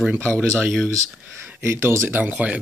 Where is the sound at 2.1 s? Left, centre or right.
Right.